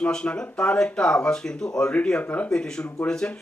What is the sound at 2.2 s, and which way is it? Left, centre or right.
Speech, left.